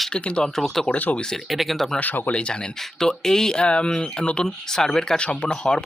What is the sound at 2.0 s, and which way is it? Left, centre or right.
Speech, left.